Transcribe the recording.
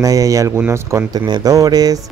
Ahí hay algunos contenedores.